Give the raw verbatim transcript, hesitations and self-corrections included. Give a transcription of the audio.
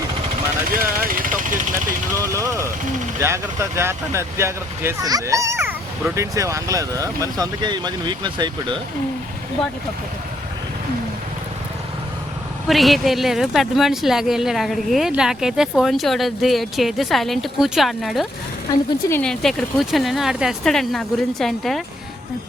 మా నవ్య ఏం తప్పు చేసిందంటే ఇన్ని రోజులు జాగ్రత్త జాగ్రత్త అని అతి జాగ్రత్త చేసింది. ప్రోటీన్స్ ఏం అందలేదు మనిషి, అందుకే ఈ మధ్యన వీక్నెస్ అయిపోయాడు. బాటిల్ కప్పు ఊరికి అయితే వెళ్ళారు, పెద్ద మనిషిలాగా వెళ్ళారు అక్కడికి. నాకైతే ఫోన్ చూడొద్దు, ఏడ్ చేయొద్దు, సైలెంట్ కూర్చో అన్నాడు. అందుగురించి నేనైతే ఇక్కడ కూర్చున్నాను. ఆడ తెస్తాడంట నా గురించి అంటే.